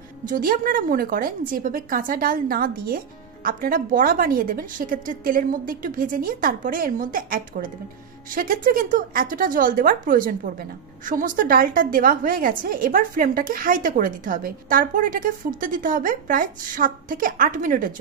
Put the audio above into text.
যদি আপনারা মনে করেন যেভাবে কাঁচা ডাল না দিয়ে আপনারা বড়া বানিয়ে দেবেন, সেক্ষেত্রে তেলের মধ্যে একটু ভেজে নিয়ে তারপরে এর মধ্যে অ্যাড করে দেবেন, সেক্ষেত্রে কিন্তু এতটা জল দেওয়ার প্রয়োজন পড়বে না। সমস্ত ডালটা দেওয়া হয়ে গেছে। এবার ফ্লেমটাকে হাইতে করে দিতে হবে। তারপর এটাকে ফুটতে দিতে হবে প্রায় 7 থেকে 8 মিনিটের জন্য।